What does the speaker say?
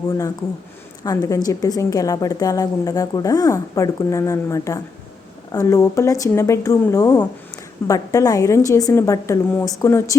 నాకు. అందుకని చెప్పేసి ఇంకెలా పడితే అలా ఉండగా కూడా పడుకున్నాను అనమాట. లోపల చిన్న బెడ్రూమ్లో బట్టలు ఐరన్ చేసిన బట్టలు మోసుకొని వచ్చి.